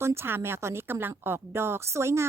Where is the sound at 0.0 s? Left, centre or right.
Right.